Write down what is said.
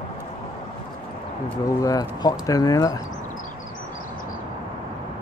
There's a little pot down there, look.